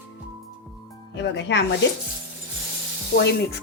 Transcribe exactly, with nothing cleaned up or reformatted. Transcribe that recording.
हे बघा, ह्यामध्ये पोहे मिक्स.